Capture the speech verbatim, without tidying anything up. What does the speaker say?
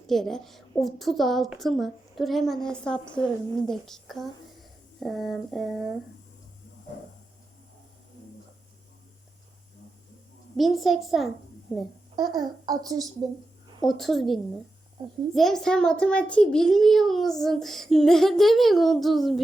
Kere otuz altı mı? Dur hemen hesaplıyorum bir dakika. Ee, e, bin seksen mi? Aa, otuz bin. otuz bin mi? Zeynep sen matematiği bilmiyor musun? Ne demek otuz bin?